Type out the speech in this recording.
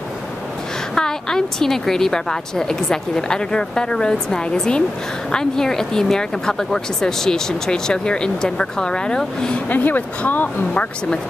Hi, I'm Tina Grady Barbaccia, Executive Editor of Better Roads Magazine. I'm here at the American Public Works Association trade show here in Denver, Colorado, and I'm here with Paul Markson with